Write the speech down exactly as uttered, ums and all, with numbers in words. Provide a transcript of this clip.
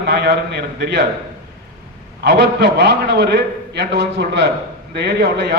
நான் யாருன்னு எனக்கு தெரியாது. அவர்கிட்ட வாங்கினவர் என்கிட்ட வந்து சொல்றாரு, இந்த ஏரியாவில்.